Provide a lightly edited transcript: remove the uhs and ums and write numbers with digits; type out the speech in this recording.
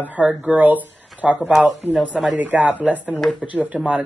I've heard girls talk about, you know, somebody that God blessed them with, but you have to